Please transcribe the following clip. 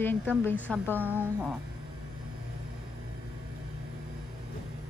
Tem também sabão, ó.